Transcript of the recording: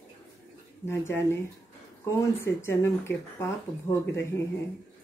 न जाने कौन से जन्म के पाप भोग रहे हैं।